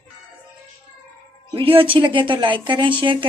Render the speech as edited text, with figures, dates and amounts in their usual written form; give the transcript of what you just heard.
Video अच्छी लगे तो लाइक करें, शेयर करें।